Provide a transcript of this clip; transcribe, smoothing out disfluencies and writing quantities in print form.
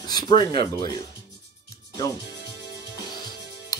Spring, I believe. Don't.